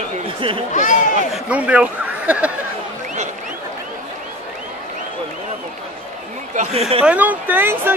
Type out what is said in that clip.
Não deu. Não tá. Mas não tem isso.